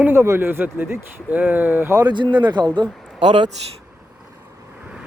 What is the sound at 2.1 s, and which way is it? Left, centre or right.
Speech, right.